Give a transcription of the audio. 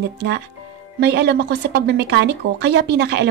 Nga, may alam ako sa pagmemekaniko kaya pinakailaman.